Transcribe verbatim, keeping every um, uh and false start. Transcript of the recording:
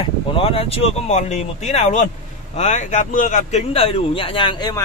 Của nó đã chưa có mòn lì một tí nào luôn. Đấy, gạt mưa gạt kính đầy đủ nhẹ nhàng êm.